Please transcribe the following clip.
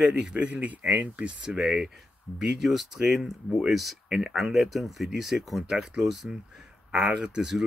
Werde ich wöchentlich 1 bis 2 Videos drehen, wo es eine Anleitung für diese kontaktlosen Art des